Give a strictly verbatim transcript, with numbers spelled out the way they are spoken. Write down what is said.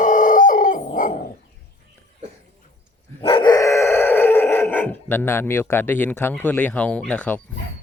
นานๆมีโอกาสได้เห็นครั้งก็เลยเฮานะครับ